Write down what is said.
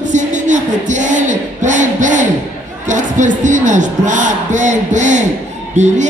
Все меня хотели, bang, bang. Как спасти наш брак, bang, bang. Бери.